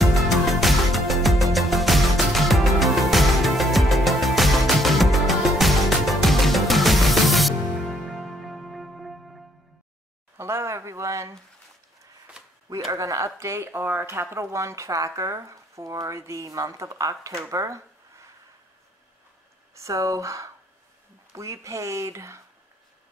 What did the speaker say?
Hello everyone. We are going to update our Capital One tracker for the month of October. So we paid